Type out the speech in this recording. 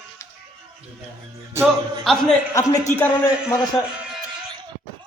তো আপনি কি কারণে মাদ্রাসা?